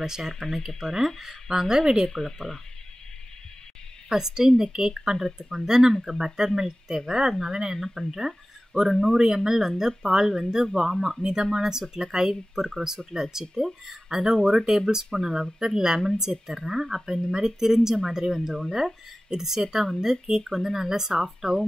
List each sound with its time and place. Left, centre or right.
0.0 s speech: centre
0.3 s speech: centre
2.0 s speech: centre
4.1 s speech: centre
11.5 s speech: centre
13.6 s speech: centre
14.0 s speech: centre
15.6 s speech: centre